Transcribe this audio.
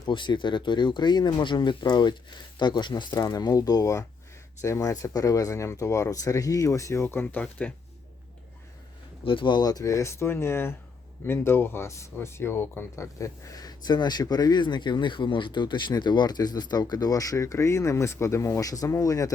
По всій території України можемо відправити. Також на страни Молдова. Займається перевезенням товару Сергій, ось його контакти. Литва, Латвія, Естонія, Міндаугас, ось його контакти. Це наші перевізники, в них ви можете уточнити вартість доставки до вашої країни. Ми складемо ваше замовлення та